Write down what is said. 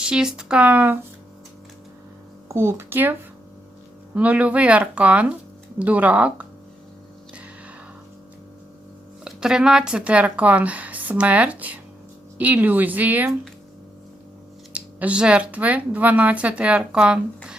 Шістка кубків, нульовий аркан, дурак, 13-й аркан, смерть, ілюзії, жертви, 12-й аркан.